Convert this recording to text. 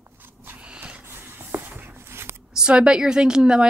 So I bet you're thinking that my